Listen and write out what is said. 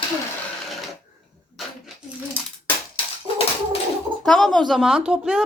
Tamam o zaman toplayalım.